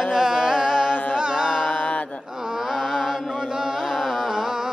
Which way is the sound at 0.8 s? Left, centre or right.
Left.